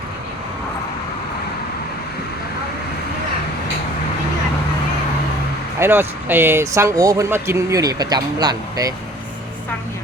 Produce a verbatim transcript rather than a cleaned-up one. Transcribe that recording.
ไอ้เนาะไอ้สั่งโอเพิ่นมากินอยู่นี่ประจำร้านใด สั่ง